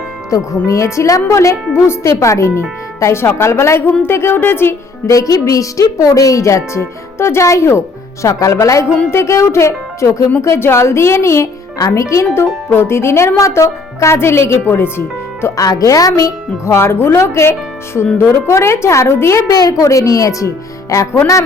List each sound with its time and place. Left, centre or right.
0.3 s speech: left
5.1 s speech: left
11.8 s speech: left
15.5 s a woman's voice: left
16.6 s speech: left
19.5 s a woman's voice: left